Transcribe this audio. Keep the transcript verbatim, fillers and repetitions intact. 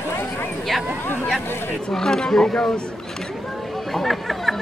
Yep, yep. Here he goes.